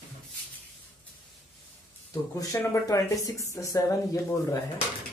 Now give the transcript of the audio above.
तो question number 26-7 ये बोल रहा है।